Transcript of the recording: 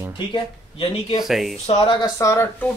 ठीक है, यानी कि सारा का सारा।